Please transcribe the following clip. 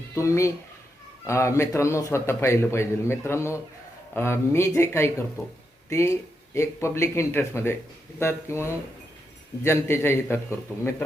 तुम्ही मित्रांनो स्वतः पाहिलं पाहिजे. मित्रांनो, मी जे काही करतो ते एक पब्लिक इंटरेस्टमध्ये हितात किंवा जनतेच्या हितात करतो. मित्र.